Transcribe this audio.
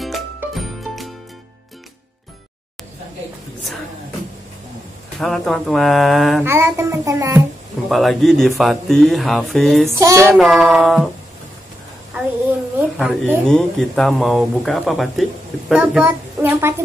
Halo teman-teman. Halo teman-teman. Jumpa lagi di Fatih Hafiz Channel. Hari ini kita mau buka apa, Fatih? Robot yang Fatih.